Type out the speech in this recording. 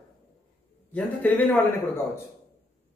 ఎంత తెలివైన వాళ్ళని కూడా కావచ్చు.